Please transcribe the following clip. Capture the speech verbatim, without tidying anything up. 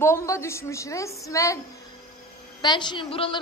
Bomba düşmüş resmen. Ben şimdi buraları